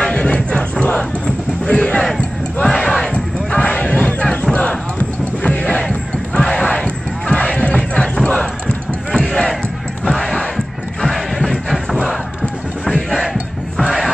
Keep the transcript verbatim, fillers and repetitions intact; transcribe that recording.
Keine Diktatur! Frieden, Freiheit, keine Diktatur! Frieden, Freiheit, keine Diktatur! Frieden, Freiheit, keine Diktatur! Frieden, Freiheit!